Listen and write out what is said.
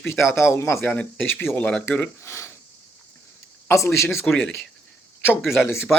Teşbihte hata olmaz, yani teşbih olarak görün. Asıl işiniz kuryelik. Çok güzel de sipariş.